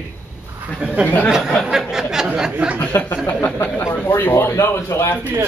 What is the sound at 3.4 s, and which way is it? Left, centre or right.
Speech, left.